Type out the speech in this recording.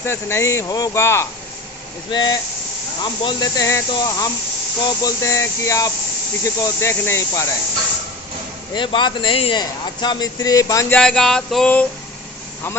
Success नहीं होगा। इसमें हम बोल देते हैं तो हमको बोलते हैं कि आप किसी को देख नहीं पा रहे हैं। ये बात नहीं है। अच्छा मिस्त्री बन जाएगा तो हम।